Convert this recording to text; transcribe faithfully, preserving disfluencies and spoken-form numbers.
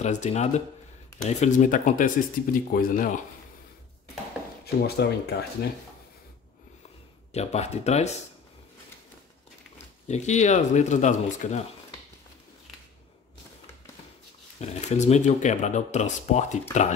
Trás não tem nada. É, infelizmente acontece esse tipo de coisa, né, ó. Deixa eu mostrar o encarte, né? Aqui é a parte de trás. E aqui as letras das músicas, né? É, infelizmente veio quebrado, é o transporte trágico.